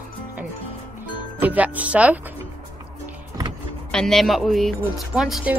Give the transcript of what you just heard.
And leave that to soak. And then what we would want to do